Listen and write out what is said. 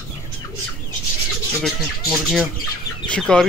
ये देखें मुर्गियाँ शिकारी।